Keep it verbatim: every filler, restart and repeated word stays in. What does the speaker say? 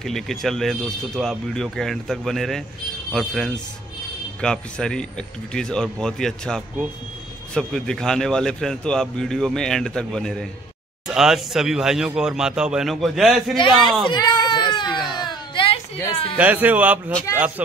के लेके चल रहे हैं दोस्तों। तो आप वीडियो के एंड तक बने रहें। और फ्रेंड्स काफ़ी सारी एक्टिविटीज़ और बहुत ही अच्छा आपको सब कुछ दिखाने वाले फ्रेंड्स, तो आप वीडियो में एंड तक बने रहें। आज सभी भाइयों को और माताओं बहनों को जय श्री राम। जय श्री राम। कैसे हो आप सब? आप सब।